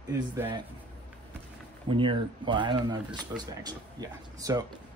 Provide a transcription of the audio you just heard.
Is that when you're, well, I don't know if you're supposed to actually, yeah. So.